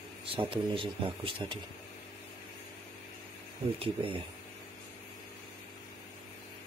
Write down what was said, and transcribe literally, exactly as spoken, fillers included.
Satu ini sing bagus tadi. Oh, iki ya.